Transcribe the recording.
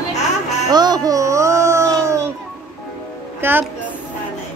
ओहो, कप.